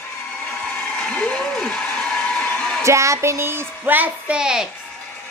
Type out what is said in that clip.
Japanese breakfast.